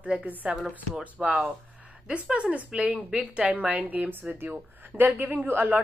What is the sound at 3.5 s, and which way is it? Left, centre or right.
A woman's voice, right.